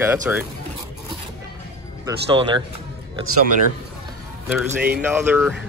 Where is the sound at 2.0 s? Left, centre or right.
Centre.